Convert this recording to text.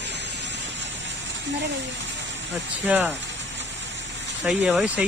मेरे भैया। अच्छा सही है भाई, सही।